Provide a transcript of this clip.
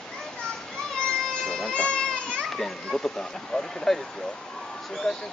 今日なんか1.5とか。悪くないですよ。瞬間瞬。